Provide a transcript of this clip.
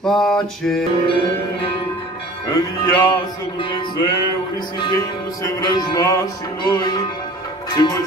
Pace. Înviază Dumnezeu, risipindu-se vrăjmașii lui și.